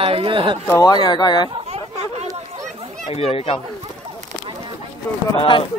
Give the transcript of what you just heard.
Còn anh này coi cái. Anh đi cái còng.